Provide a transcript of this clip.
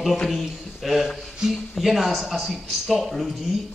Podobných, je nás asi 100 ľudí.